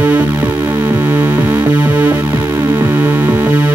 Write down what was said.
(no speech)